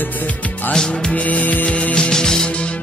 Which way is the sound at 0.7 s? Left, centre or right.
Centre.